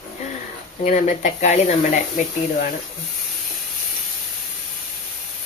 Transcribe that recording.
അങ്ങനെ നമ്മൾ തക്കാളി നമ്മുടെ വെട്ടിയിടുവാണ്.